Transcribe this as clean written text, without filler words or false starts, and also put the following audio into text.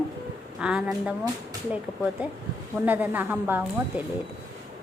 ఆనందమో లేకపోతే ఉన్నదన్న అహంభావమో తెలియదు.